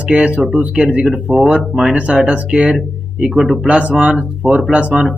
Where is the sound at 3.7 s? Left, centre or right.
Right.